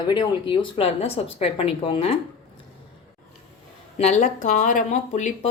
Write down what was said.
Video உங்களுக்கு யூஸ்ஃபுல்லாக இருந்தால் சப்ஸ்கிரைப் பண்ணிக்கோங்க. நல்லா காரமாக புளிப்பாக.